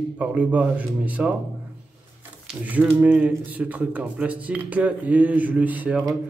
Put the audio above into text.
Par le bas, je mets ça. Je mets ce truc en plastique et je le serre.